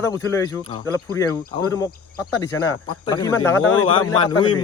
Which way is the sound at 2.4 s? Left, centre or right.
Centre.